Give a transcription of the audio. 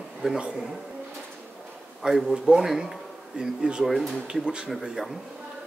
Benahum. I was born in Israel, in Kibbutz Neve Yam.